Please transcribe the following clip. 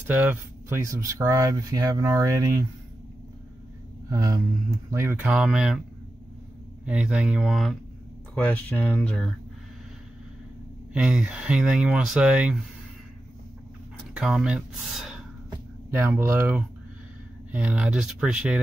Stuff. Please subscribe if you haven't already. Leave a comment, anything you want, questions or anything you want to say, comments down below. And I just appreciate